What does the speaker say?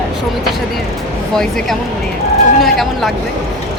সৌমিতৃষাদির ভয়েসে কেমন, মানে অভিনয় কেমন লাগবে।